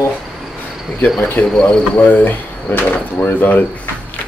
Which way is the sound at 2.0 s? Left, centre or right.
Left.